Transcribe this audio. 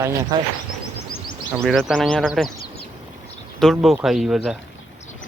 અહીંયા ખાય, આપણી રતન અહીંયા રખડે. ધૂળ બહુ ખાઈ બધા.